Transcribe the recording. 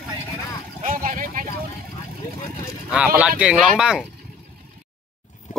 ประหลัดเก่งร้องบ้าง